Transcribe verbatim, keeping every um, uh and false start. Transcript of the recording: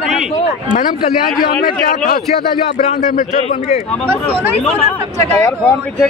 Madam, कल्याण जी में क्या खासियत है जो आप ब्रांड एम्बेसडर बन गए? बस सोना ही सोना सब जगह। यार, फोन पीछे।